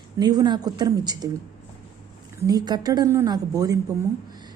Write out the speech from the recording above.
నీవు నాకు ఉత్తరం ఇచ్చితివి. నీ కట్టడలను నాకు బోధింపుము.